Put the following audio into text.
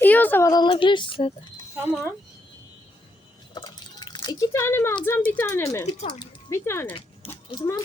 İyi o zaman alabilirsin. Tamam. İki tane mi alacağım, bir tane mi? Bir tane. Bir tane. O zaman.